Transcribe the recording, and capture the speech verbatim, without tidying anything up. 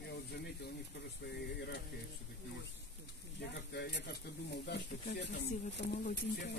Я вот заметил, у них тоже своя иерархия все-таки есть. Я как-то, я как-то думал, да, что все там, Это молоденькая. Все.